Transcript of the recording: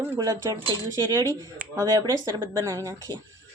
ગુલાબજળ થઈ ગયું છે રેડી. હવે આપણે શરબત બનાવી નાખીએ.